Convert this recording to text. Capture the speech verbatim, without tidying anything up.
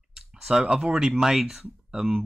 So I've already made um,